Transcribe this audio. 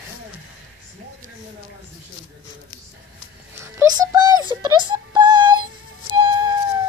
Просыпайся, просыпайся.